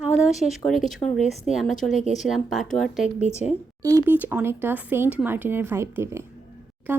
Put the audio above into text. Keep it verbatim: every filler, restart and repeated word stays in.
খাওয়া দাওয়া শেষ করে কিছুক্ষণ রেস্ট নিয়ে আমরা চলে গিয়েছিলাম পাটুয়ার টেক বিচে। এই বিচ অনেকটা সেন্ট মার্টিনের ভাইব দেবে।